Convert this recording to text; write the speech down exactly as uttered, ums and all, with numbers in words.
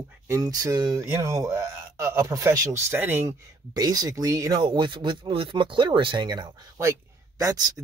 into, you know, a, a professional setting, basically, you know, with, with, with my clitoris hanging out. Like, that's,